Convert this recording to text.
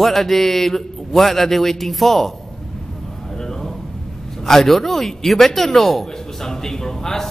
What are they waiting for? I don't know. I don't know. You better know. Request for something from us.